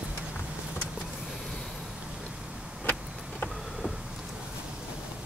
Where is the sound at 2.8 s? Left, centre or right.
Left.